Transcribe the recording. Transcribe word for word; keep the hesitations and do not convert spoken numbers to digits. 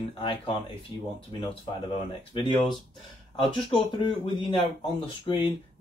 Icon if you want to be notified of our next videos. I'll just go through with you now on the screen.